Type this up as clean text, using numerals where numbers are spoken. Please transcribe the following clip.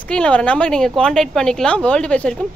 ஸ்க்ரீனில் வர நம்பருக்கு நீங்கள் காண்டாக்ட் பண்ணிக்கலாம். வேர்ல்டு வைஸ் வரைக்கும்.